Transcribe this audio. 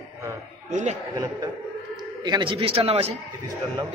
হ্যাঁ। বুঝলে? এখানে একটা। এখানে জিপিস্টার নাম আছে। জিপিস্টার নাম।